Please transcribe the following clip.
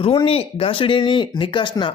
રૂની ગાંસડીની નિકાસના.